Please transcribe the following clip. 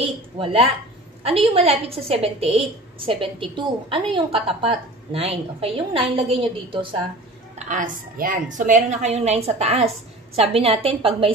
Wala. Ano yung malapit sa 78? 72. Ano yung katapat? 9. Okay, yung 9 lagay nyo dito sa taas. Ayan. So, meron na kayong 9 sa taas. Sabi natin, pag may